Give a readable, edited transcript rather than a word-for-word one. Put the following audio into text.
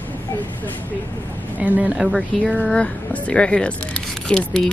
And then over here, let's see, right here it is, is the